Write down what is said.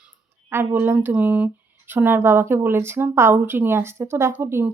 আর বললাম তুমি সোনার বাবাকে বলেছিলাম পাউরুটি নিয়ে আসতে, তো দেখো ডিম।